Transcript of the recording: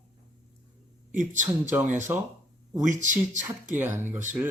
입천정에서 위치 찾게 한 것을.